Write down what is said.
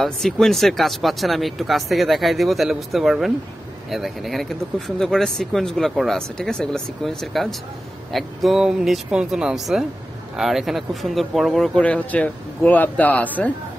সিকোয়েন্সের কাজ পাচ্ছেন। আমি একটু কাছ থেকে দেখাই দিব, তাহলে বুঝতে পারবেন। এ দেখেন, এখানে কিন্তু খুব সুন্দর করে সিকোয়েন্স গুলো করা আছে, ঠিক আছে? এগুলো সিকোয়েন্সের কাজ, একদম নিচ পর্যন্ত নামছে। আর এখানে খুব সুন্দর বড় বড় করে হচ্ছে গোলাপ দেওয়া আছে।